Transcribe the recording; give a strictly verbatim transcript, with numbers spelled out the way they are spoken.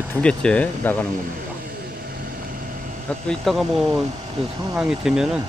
두 개째 나가는 겁니다. 자, 또 이따가 뭐 그 상황이 되면은.